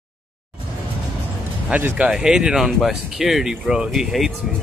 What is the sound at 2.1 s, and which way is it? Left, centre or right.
Speech, centre.